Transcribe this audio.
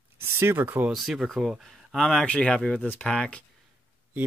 Super cool, super cool. I'm actually happy with this pack.